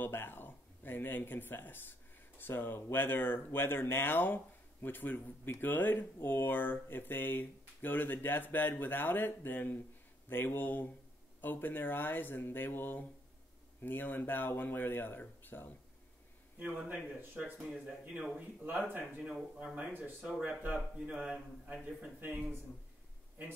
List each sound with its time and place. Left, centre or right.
0.0 s speech: left
16.5 s speech: right
17.2 s speech: right
18.1 s speech: centre
18.7 s speech: right
19.2 s speech: centre
19.7 s speech: right
20.7 s speech: centre
21.8 s speech: right